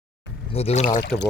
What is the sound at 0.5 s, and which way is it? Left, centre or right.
Speech, left.